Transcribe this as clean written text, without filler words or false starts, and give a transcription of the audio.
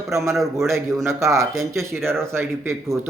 प्रमाणावर गोळ्या घेऊ नका, त्यांच्या शरीरावर साईड इफेक्ट होतो.